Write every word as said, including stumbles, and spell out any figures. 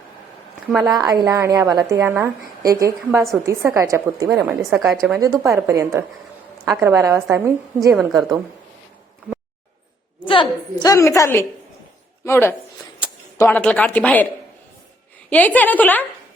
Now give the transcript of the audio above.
मला, आईला आणि आबाला तिघांना एक एक बास होती सकाळच्या पुरती बरं, म्हणजे सकाळच्या म्हणजे दुपारपर्यंत. अकरा बारा वाजता आम्ही जेवण करतो. चल चल, मी चालली. मोड तोंडातलं काढती बाहेर. यायचंय ना तुला?